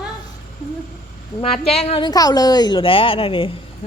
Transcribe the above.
มาแจ้งเฮานึ่งข้าวเลยโลดแหละนั่นนี่